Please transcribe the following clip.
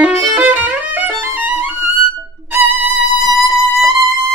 (no speech)